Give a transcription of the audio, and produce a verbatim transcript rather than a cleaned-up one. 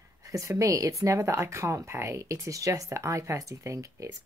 Because for me, it's never that I can't pay. It is just that I personally think it's